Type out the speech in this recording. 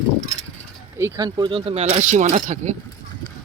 এইখান পর্যন্ত মেলার সীমানা থাকে।